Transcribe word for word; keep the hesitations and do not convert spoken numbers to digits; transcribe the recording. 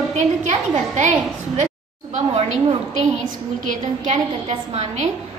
उठते हैं तो क्या निकलता है? सूरज। सुबह मॉर्निंग में उठते हैं स्कूल के तो क्या निकलता है आसमान में?